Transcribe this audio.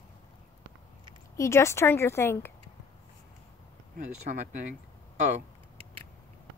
You just turned your thing. I just turned my thing. Oh.